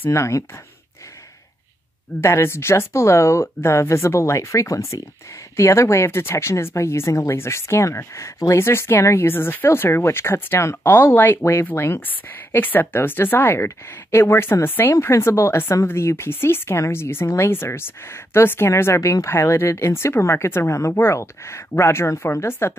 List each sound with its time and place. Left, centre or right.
0.1 s speech: left
2.1 s speech: left